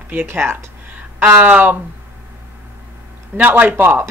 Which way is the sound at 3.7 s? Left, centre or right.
Right.